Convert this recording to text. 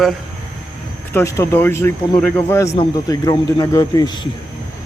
Ktoś to dojrzy i ponurego wezmą do tej Gromdy na gołe pięści.